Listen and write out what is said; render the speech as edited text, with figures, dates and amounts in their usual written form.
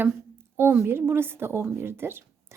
11. Burası da 11'dir.